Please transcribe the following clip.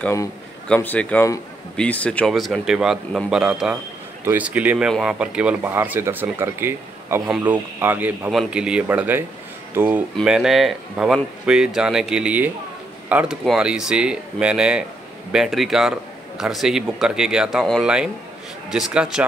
कम से कम 20 से 24 घंटे बाद नंबर आता। तो इसके लिए मैं वहाँ पर केवल बाहर से दर्शन करके अब हम लोग आगे भवन के लिए बढ़ गए। तो मैंने भवन पे जाने के लिए अर्धकुंवारी से मैंने बैटरी कार घर से ही बुक करके गया था ऑनलाइन, जिसका।